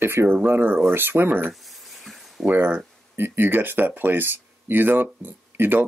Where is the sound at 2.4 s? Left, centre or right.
Right.